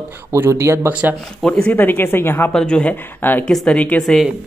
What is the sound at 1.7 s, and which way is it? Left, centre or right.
Speech, left.